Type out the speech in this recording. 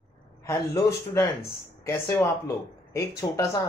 Hello students, कैसे हो आप लोग? एक छोटा सा।